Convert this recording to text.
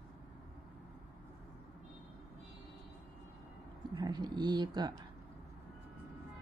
还是一个。